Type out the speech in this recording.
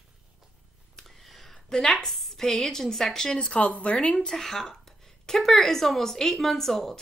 The next page and section is called Learning to Hop. Kipper is almost 8 months old.